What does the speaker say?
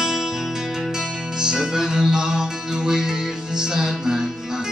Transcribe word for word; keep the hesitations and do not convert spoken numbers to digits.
Surfing along the waves inside my mind.